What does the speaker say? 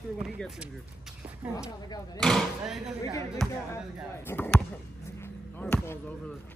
When he gets injured. It doesn't count. It doesn't count. It doesn't count. Connor falls over.